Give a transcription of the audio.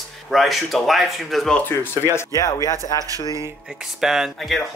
where I shoot the live streams as well too. So if you guys, yeah, we had to actually expand and get a